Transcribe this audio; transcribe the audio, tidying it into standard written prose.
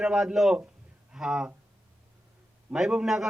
హైదరాబాద్లో మహబూబ్ నగర్.